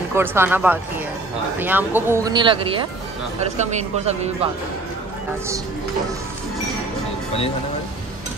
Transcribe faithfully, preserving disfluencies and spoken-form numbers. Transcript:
Course खाना बाकी है। हाँ। यहाँ हमको भूख नहीं लग रही है और इसका मेन कोर्स अभी भी बाकी है। पनीर खाना है।